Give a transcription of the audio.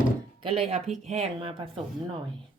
ก็เลยเอาพริกแห้งมาผสมหน่อย